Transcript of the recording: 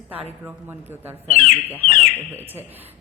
তারেক রহমানকেও তার ফ্যামিলিকে হারাতে হয়েছে।